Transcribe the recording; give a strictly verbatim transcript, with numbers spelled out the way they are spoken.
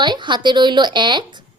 হাতে রইল এক।